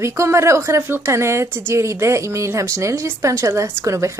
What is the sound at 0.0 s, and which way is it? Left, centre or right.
A woman's voice, right.